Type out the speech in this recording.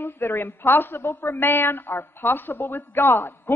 That are impossible for man are possible with God.